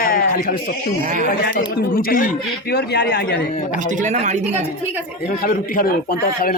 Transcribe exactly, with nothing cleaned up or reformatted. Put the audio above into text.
খালি খাবে সত্তু, সত্তু রুটি। পিওর বিহারি আ গয়া রে। মিষ্টি খেলে না মারি দিন। ঠিক আছে। এখন খাবে রুটি খাবে, ও, পান্তা খাবে না।